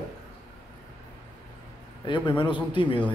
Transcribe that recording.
Ellos primero son tímidos.